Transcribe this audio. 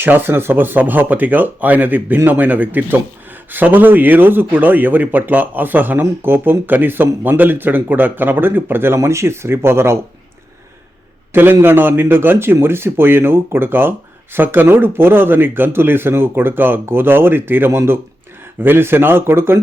శాసనసభ సభాపతిగా ఆయనది భిన్నమైన వ్యక్తిత్వం. సభలో ఏ రోజు కూడా ఎవరి పట్ల అసహనం, కోపం, కనీసం మందలించడం కూడా కనబడని ప్రజల మనిషి శ్రీపాదరావు. తెలంగాణ నిన్నుగాంచి మురిసిపోయేను కొడుకా, సక్కనోడు పోరాదని గంతులేసెను కొడుక గోదావరి తీరమందు వెలిసెనా కొడుకంటూ.